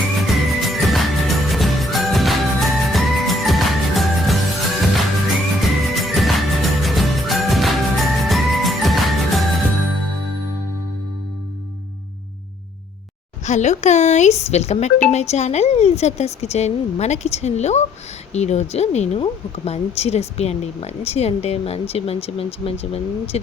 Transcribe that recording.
Hello guys, welcome back to my channel Saritha's kitchen. మన కిచెన్లో ఈరోజు నేను ఒక మంచి రెసిపీ అండి, మంచి అంటే మంచి మంచి మంచి మంచి మంచి.